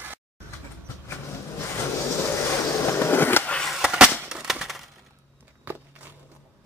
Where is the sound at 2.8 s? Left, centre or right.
Left.